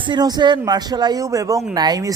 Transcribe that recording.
Nasir Hossain, martial Ayub এবং নাইম।